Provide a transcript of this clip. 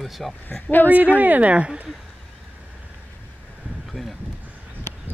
What were you doing in there? Clean it.